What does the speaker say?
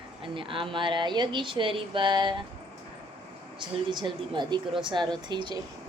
અને આ મારા યોગેશ્વરી બા. જલ્દી જલ્દીમાં દીકરો સારો થઈ જાય.